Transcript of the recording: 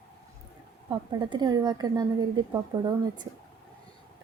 പപ്പടത്തിന് ഒഴിവാക്കണ്ടെന്ന് കരുതി പപ്പടവും വെച്ചു.